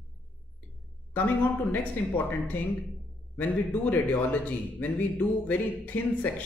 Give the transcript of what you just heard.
Coming on to next important thing, when we do radiology, when we do very thin sections,